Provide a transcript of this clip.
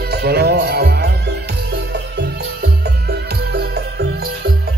Bolo awas.